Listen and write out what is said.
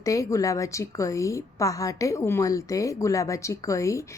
ते गुलाबाची कळी, पहाटे उमलते गुलाबाची कळी.